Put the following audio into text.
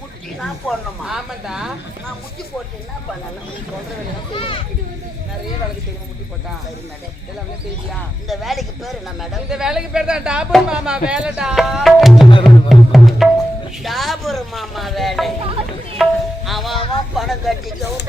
முட்டி நான் போடணுமா? ஆமாண்டா. நான் முட்டி போட்டு என்ன பண்ணணும்? சொல்ற வேலையெல்லாம் செய்யணும். நிறைய வேலைக்கு தெரியுமா முட்டி போட்டா? சரி மேடம். எல்லா வேலையும் செய்வியா? இந்த வேலைக்கு பேர் என்ன மேடம்? இந்த வேலைக்கு பேர் தான் டாபர் மாமா வேலைடா. டாபர் மாமா வேலை. அவன் அவன் பணம் கட்டி.